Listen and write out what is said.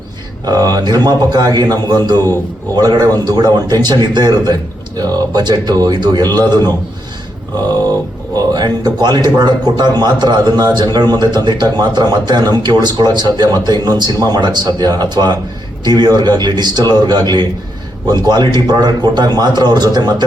ನಿರ್ಮಾಪಕ ಆಗಿ ನಮಗೊಂದು ಒಳಗಡೆ ಒಂದು ದುಗುಡ, ಒಂದು ಟೆನ್ಷನ್ ಇದ್ದೇ ಇರುತ್ತೆ. ಬಜೆಟ್ ಇದು ಎಲ್ಲದೂ. And quality product ಕೊಟ್ಟಾಗ ಮಾತ್ರ, ಅದನ್ನ ಜನಗಳ ಮುಂದೆ ತಂದಿಟ್ಟಾಗ ಮಾತ್ರ ಮತ್ತೆ ಆ ನಂಬಿಕೆ ಉಳಿಸ್ಕೊಳಕ್ ಸಾಧ್ಯ, ಮತ್ತೆ ಇನ್ನೊಂದು ಸಿನಿಮಾ ಮಾಡಕ್ ಸಾಧ್ಯ. ಅಥವಾ ಟಿವಿ ಅವ್ರಿಗಾಗ್ಲಿ, ಡಿಜಿಟಲ್ ಅವ್ರಿಗಾಗ್ಲಿ, ಒಂದು ಕ್ವಾಲಿಟಿ ಪ್ರಾಡಕ್ಟ್ ಕೊಟ್ಟಾಗ ಮಾತ್ರ ಅವ್ರ ಜೊತೆ ಮತ್ತೆ.